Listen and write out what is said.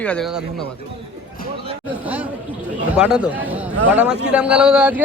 ঠিক আছে কাকা, ধন্যবাদ। বাটা তো বাটা মাছ কি দাম গেল দাদা আজকে?